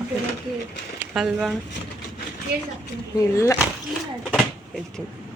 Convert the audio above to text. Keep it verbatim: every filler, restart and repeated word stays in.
ಅಲ್ವಾ? ಇಲ್ಲ, ಹೇಳ್ತೀನಿ.